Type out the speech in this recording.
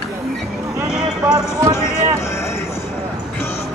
Денис Паркомере.